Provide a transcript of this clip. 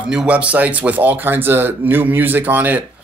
New websites with all kinds of new music on it.